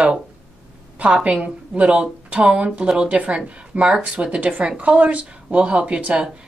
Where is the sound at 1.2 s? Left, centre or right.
Right.